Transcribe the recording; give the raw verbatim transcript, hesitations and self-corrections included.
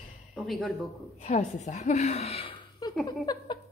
On rigole beaucoup. Ah, c'est ça.